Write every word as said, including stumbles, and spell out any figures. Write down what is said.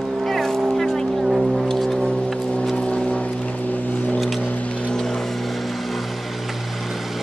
How do I get on?